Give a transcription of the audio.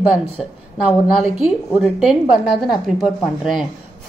Buns. நான் ஒரு நாளைக்கு ஒரு 10 பன்னாவது நான் ப்ரிப்பேர் பண்ணுறேன்.